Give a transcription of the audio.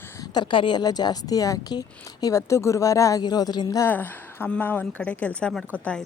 ತರಕಾರಿ ಎಲ್ಲ ಜಾಸ್ತಿ ಹಾಕಿ. ಇವತ್ತು ಗುರುವಾರ ಆಗಿರೋದ್ರಿಂದ ಅಮ್ಮ ಒಂದು ಕಡೆ ಕೆಲಸ ಮಾಡ್ಕೋತಾ.